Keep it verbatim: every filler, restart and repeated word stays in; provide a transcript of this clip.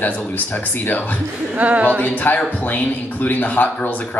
As a loose tuxedo. While the entire plane, including the hot girls across